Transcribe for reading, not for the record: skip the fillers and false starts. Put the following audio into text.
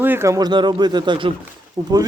Велика, можна робити так, щоб у повітрі.